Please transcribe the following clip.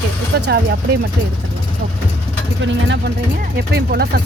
இப்போ சாவி அப்படியே மட்டும் எடுத்துடலாம். ஓகே, இப்போ நீங்கள் என்ன பண்ணுறீங்க, எப்பயும் போல் ஃபஸ்ட்.